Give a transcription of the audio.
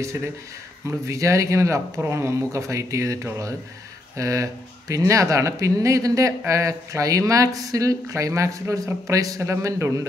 നമ്മൾ വിചാരിക്കുന്നതിലപ്പുറമാണ് മമ്മൂക്ക ഫൈറ്റ് ചെയ്തിട്ടുള്ളത്. പിന്നെ അതാണ്. പിന്നെ ഇതിന്റെ ക്ലൈമാക്സിൽ ഒരു സർപ്രൈസ് എലമെന്റ് ഉണ്ട്.